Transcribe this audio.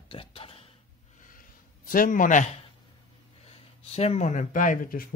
Semmonen päivitys.